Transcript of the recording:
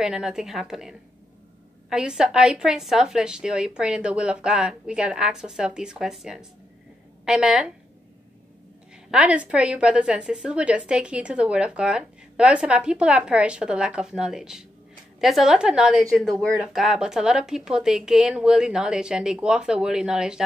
Praying and nothing happening. Are you praying selfishly or are you praying in the will of God? We got to ask ourselves these questions. Amen. I just pray you, brothers and sisters, will just take heed to the word of God. The Bible says, my people are perished for the lack of knowledge. There's a lot of knowledge in the word of God, but a lot of people, they gain worldly knowledge and they go off the worldly knowledge.